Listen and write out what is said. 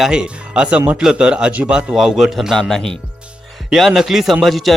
आहे असं म्हटलं तर अजिबात वावगं ठरणार नाही. या नकली संभाजीच्या.